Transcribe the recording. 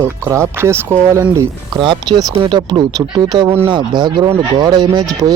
Crop చేసుకోవాలండి. Crop చేసుకునేటప్పుడు చుట్టూతో ఉన్న బ్యాక్గ్రౌండ్ గోడ ఇమేజ్ పోయే.